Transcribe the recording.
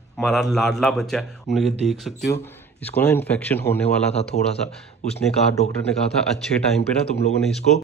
हमारा लाडला बच्चा है। तुम लोग ये देख सकते हो, इसको ना इन्फेक्शन होने वाला था थोड़ा सा। उसने कहा, डॉक्टर ने कहा था अच्छे टाइम पे ना तुम लोगों ने इसको।